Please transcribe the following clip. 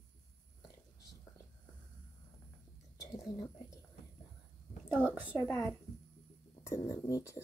Totally not breaking my own palette. That looks so bad. Then let me just.